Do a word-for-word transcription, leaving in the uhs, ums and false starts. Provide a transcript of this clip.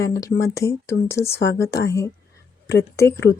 चॅनलमध्ये तुमचं स्वागत आहे. प्रत्येक ऋतू.